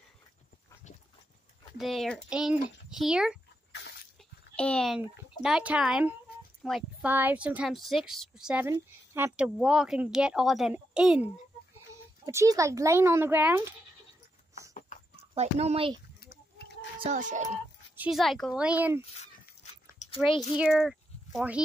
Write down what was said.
They're in here, and nighttime, like 5, sometimes 6 or 7, I have to walk and get all them in. But she's like laying on the ground. Like normally, so I'll show you. She's like laying right here or here.